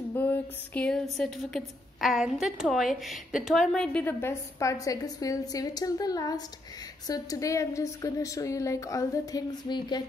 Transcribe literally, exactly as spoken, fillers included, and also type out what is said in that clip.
Books, scales, certificates, and the toy. The toy might be the best part, so I guess we'll save it till the last. So today I'm just gonna show you like all the things we get.